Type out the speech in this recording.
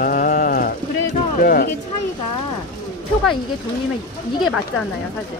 그래서 그러니까 이게 차이가 표가 이게 돌리면 이게 맞잖아요, 사실.